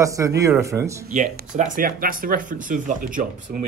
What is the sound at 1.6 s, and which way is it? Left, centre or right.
Speech, right.